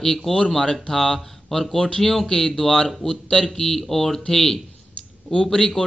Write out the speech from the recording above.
एक और मार्ग था और कोठरियों के द्वार उत्तर की ओर थे। ऊपरी।